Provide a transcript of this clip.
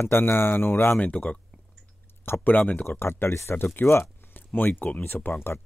簡単なラーメンとかカップラーメンとか買ったりした時は、もう一個味噌パン買っ